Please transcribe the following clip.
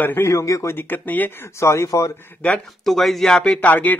में ही होंगे, कोई दिक्कत नहीं है, sorry for that. तो गाइज यहाँ पे टारगेट।